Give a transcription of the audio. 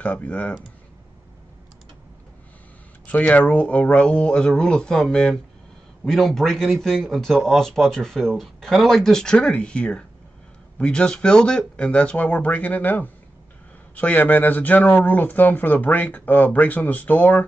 Copy that. So yeah, Raul, as a rule of thumb, man, we don't break anything until all spots are filled. Kind of like this Trinity here. We just filled it, and that's why we're breaking it now. So yeah, man, as a general rule of thumb for the break, breaks on the store.